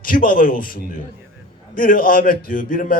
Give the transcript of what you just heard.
Kim aday olsun diyor. Biri Ahmet diyor, biri Mehmet.